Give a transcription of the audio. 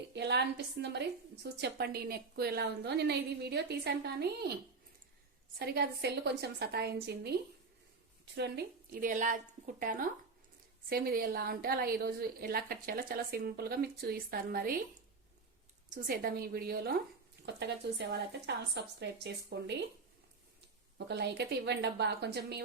ఎలా అనిపిస్తుందో మరి చూసి చెప్పండి, ఈ నెక్ ఎలా ఉందో. నిన్న ఇది వీడియో తీశాను కానీ సరిగా అది సెల్ కొంచెం సతాయించింది. చూడండి ఇది ఎలా కుట్టానో సేమ్ ఇది ఎలా ఉంటే అలా ఈరోజు ఎలా కట్ చేయాలో చాలా సింపుల్గా మీకు చూపిస్తాను. మరి చూసేద్దాం ఈ వీడియోలో. కొత్తగా చూసే వాళ్ళైతే ఛానల్ సబ్స్క్రైబ్ చేసుకోండి, ఒక లైక్ అయితే ఇవ్వండి అబ్బా కొంచెం మీ.